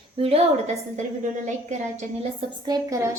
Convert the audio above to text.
Video आवडत असेल तर व्हिडिओला लाईक करा, चॅनलला सबस्क्राईब करा.